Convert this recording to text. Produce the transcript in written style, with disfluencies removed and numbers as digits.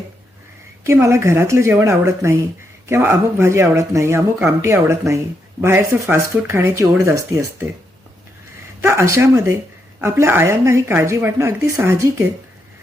की मला घरातलं जेवण आवडत नाही किंवा अमुक भाजी आवडत नाही, अमुक आमटी आवडत नाही, बाहेरचं फास्ट फूड खाण्याची ओढ जास्ती असते. तर अशामध्ये आपल्या आयांना ही काळजी वाटणं अगदी साहजिक आहे.